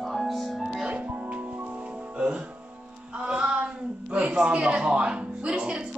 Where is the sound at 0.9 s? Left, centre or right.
Right.